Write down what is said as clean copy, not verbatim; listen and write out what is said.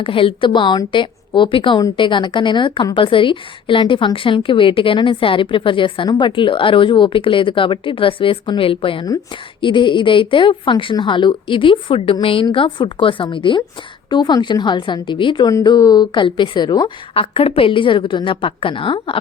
Health బాగుంటే, ఓపిక ఉంటే కనుక నేను కంపల్సరీ ఇలాంటి ఫంక్షన్కి వేటికైనా నేను శారీ ప్రిఫర్ చేస్తాను. బట్ ఆ రోజు ఓపిక లేదు కాబట్టి డ్రెస్ వేసుకుని వెళ్ళిపోయాను. ఇదైతే ఫంక్షన్ హాలు. ఇది ఫుడ్, మెయిన్గా ఫుడ్ కోసం. ఇది 2 ఫంక్షన్ హాల్స్ అంటే ఇవి రెండు కలిపేశారు. అక్కడ పెళ్లి జరుగుతుంది ఆ పక్కన.